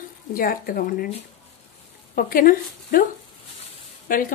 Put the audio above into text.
జాగ్రత్తగా ఉండండి, ఓకేనా? ఇప్పుడు welcome.